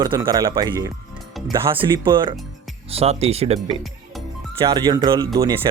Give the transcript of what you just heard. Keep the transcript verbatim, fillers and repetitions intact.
परिवर्तन करायला पाहिजे. दहा स्लीपर, सात ए सी डबे, चार जनरल, दोन एस.